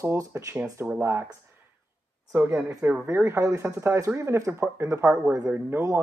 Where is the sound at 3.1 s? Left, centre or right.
Right.